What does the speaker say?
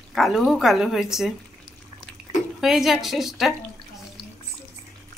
কালো কালো হয়েছে, হয়ে যাক শেষটা।